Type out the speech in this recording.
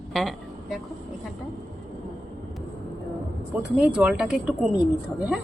হ্যাঁ। দেখো এখানটায় তো প্রথমে জলটাকে একটু কমিয়ে নিতে হবে, হ্যাঁ।